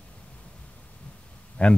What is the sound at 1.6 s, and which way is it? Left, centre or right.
Speech, left.